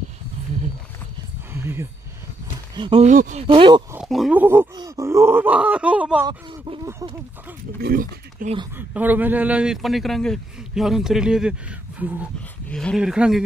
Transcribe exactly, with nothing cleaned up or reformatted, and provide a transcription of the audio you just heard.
ஐயோ ஐயோ ஐயோ ஐயோ ஐயோ, யாரோ யாரோ மேலே எல்லாம் இது பண்ணிக்கிறாங்க, யாரும் தெரியலையே. ஐயோ, யாரோ இருக்கிறாங்க.